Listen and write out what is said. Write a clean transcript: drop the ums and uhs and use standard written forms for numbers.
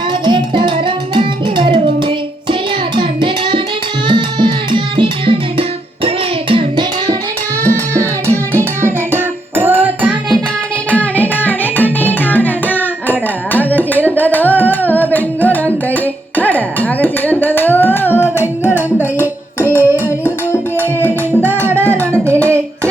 கேட்ட வரம் வாங்கி வருவோமே. செய்யா தன்னை நானே நானே நானே ஓ தன்னை நானே நானே நானே நானே. அட ஆக சிறந்ததோ பெண் குழந்தையே, அட ஆக சிறந்ததோ பெண் குழந்தையே, ஏழில் இந்த அடர் வனத்திலே.